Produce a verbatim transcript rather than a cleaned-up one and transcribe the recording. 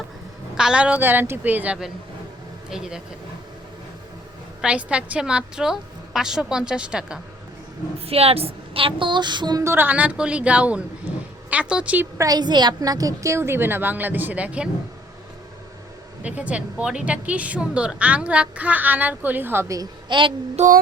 কালারও গ্যারান্টি পেয়ে যাবেন। এই যে দেখেন, প্রাইস থাকছে মাত্র পাঁচশো পঞ্চাশ টাকা। ফিয়ার্স, এত সুন্দর আনারকলি গাউন এত চিপ প্রাইসে আপনাকে কেউ দিবে না বাংলাদেশে। দেখেন, দেখেছেন বডিটা কি সুন্দর, আংরাখা আনারকলি হবে একদম।